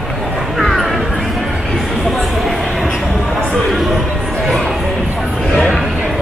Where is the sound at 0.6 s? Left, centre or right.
Centre.